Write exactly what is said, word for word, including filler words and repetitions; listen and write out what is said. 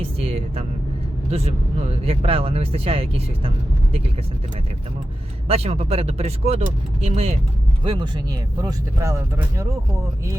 Місті там дуже, ну, як правило, не вистачає якихось там декілька сантиметрів. Тому бачимо попереду перешкоду, і ми вимушені порушити правила дорожнього руху і.